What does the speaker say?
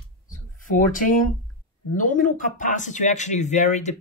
So 14. Nominal capacity actually vary.